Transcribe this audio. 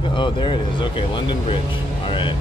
Oh, there it is. Okay, London Bridge. All right.